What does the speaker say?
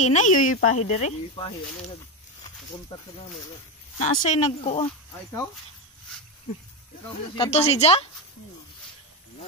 Na yuyoy pahi dire. Yuyoy pahi ano nag kontak sa namo. Naasay nagkuha. Ah, ikaw? Ikaw Kato si Ja?